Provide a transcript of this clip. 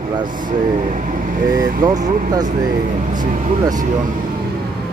Las dos rutas de circulación.